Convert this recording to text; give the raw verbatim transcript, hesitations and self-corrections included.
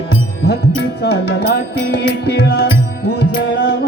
भक्तीचा ललाटी टिळा उजळावा.